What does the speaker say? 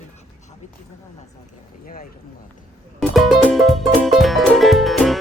바비티 생각나서 얘가 이러는 것 같아.